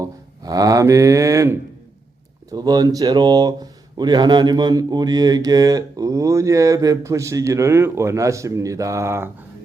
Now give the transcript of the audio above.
아멘. 두 번째로 우리 하나님은 우리에게 은혜 베푸시기를 원하십니다.